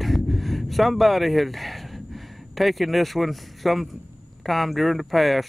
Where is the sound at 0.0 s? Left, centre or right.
Centre.